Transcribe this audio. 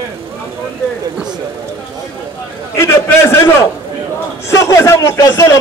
UDPS eno, soki oza moto azolo.